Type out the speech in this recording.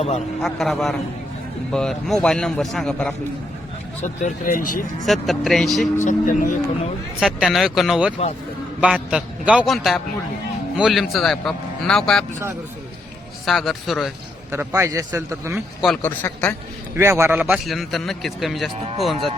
11 12. बर, mobile number सांगा बरं आपलं. 7083. 7083. 9789. 9789. 72. 72. गाव कोणतं आहे आपलं? मोलिमचंच आहे प्रॉपर. नाव काय आपलं? सागर सुरे. सागर सुरोय. तर पाहिजे असेल तर तुम्ही कॉल करू शकता. व्यवहाराला बसल्यानंतर नक्कीच कमी जास्त होऊन जाते.